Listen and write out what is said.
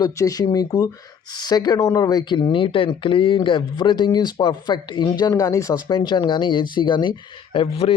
వచ్చేసి మీకు second owner vehicle, neat and క్లీన్గా, everything is perfect. Engine కానీ, సస్పెన్షన్ కానీ, ఏసీ కానీ, ఎవ్రీ.